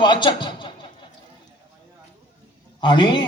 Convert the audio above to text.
वाचक आणि.